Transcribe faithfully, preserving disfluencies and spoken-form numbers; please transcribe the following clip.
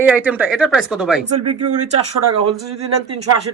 এই আইটেমটা, এটার প্রাইস কত ভাই? হোলসেল বিক্রি করি চারশো টাকা, হোলসেল যদি নেন তিনশো আশি।